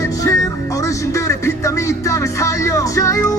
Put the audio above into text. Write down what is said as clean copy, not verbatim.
어르신들의 피땀이 이 땅을 살려. 자유.